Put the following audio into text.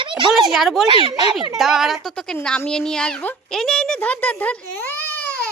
বলেছিস, আরো বলবি বলবি, দাঁড়া তো তোকে নামিয়ে নিয়ে আসবো। এই নে, এই নে, ধর ধর ধর।